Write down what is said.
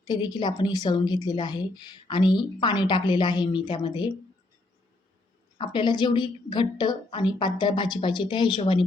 ते देखील आपण हिसळून घेतलेलं आहे आणि पाणी टाकलेलं आहे मी त्यामध्ये. आपल्याला जेवढी घट्ट आणि पातळ भाजी पाहिजे त्या हिशोबाने.